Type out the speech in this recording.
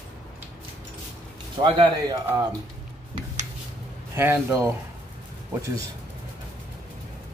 So I got a handle, which is